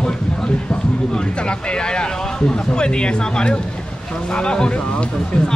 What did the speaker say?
16块来啦，18块来300了，300块了。